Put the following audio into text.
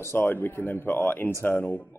Outside, we can then put our internal